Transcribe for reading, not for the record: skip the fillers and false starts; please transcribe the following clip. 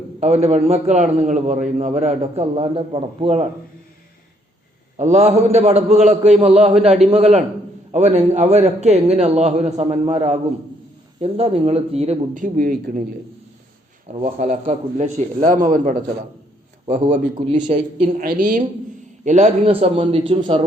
അവന്റെ പെൺമക്കളാണ് നിങ്ങൾ പറയുന്നു. അവരതൊക്കെ അള്ളാഹിന്റെ പടപ്പുകളാണ്. അള്ളാഹുവിന്റെ പടപ്പുകളൊക്കെയും അള്ളാഹുവിന്റെ അടിമകളാണ്. അവരൊക്കെ എങ്ങനെ അള്ളാഹുവിനെ സമന്മാരാകും? എന്താ നിങ്ങൾ തീരെ ബുദ്ധി ഉപയോഗിക്കണില്ലേ? ഖലഖ കുല്ല ഷൈ, എല്ലാം അവൻ പടച്ചതാണ്. വഹുവ ബികുല്ലി ഷൈഇൻ അലീം, എല്ലാറ്റിനെ സംബന്ധിച്ചും.